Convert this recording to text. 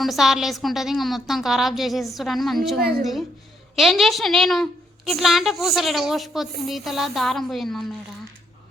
2 సార్లు వేసుకుంటుంది, ఇంకా మొత్తం ఖరాబ్ చేసేసి చూడండి మంచిగా ఉంది. ఏం చేసిన నేను ఇట్లా అంటే పూసలు ఇక్కడ ఓసిపోతుంది, ఇతల దారం పోయింది మమ్మీ ఈడ.